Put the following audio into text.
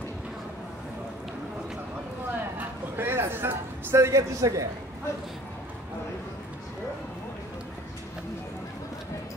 俺ら下でキャッチしたけ。